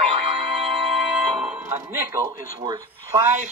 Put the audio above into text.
A nickel is worth 5.